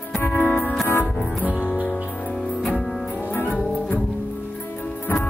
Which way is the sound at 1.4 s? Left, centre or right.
Right.